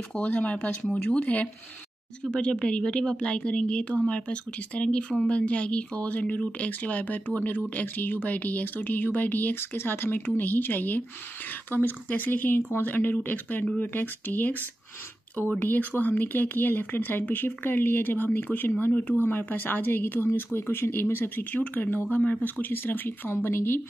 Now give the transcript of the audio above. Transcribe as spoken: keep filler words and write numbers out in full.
Cos हमारे पास मौजूद है। इसके ऊपर जब डेरिवेटिव अप्लाई करेंगे तो हमारे पास कुछ इस तरह की फॉर्म बन जाएगी, cos under root x divide by two under root x d u by d x। तो d u by d x के साथ हमें टू नहीं चाहिए, तो हम इसको कैसे लिखेंगे, cos under root x by under root x d x। और डी एक्स को हमने क्या किया, left hand side पे शिफ्ट कर लिया। जब हमने इक्वेशन वन और टू हमारे पास आ जाएगी तो हमने इसको इक्वेशन ए में सब्सटीट्यूट करना होगा। हमारे पास कुछ इस तरह की फॉर्म बनेगी।